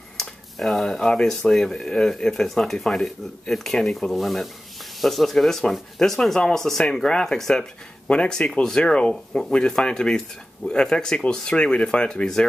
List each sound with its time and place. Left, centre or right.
0.2 s speech: centre
8.1 s speech: centre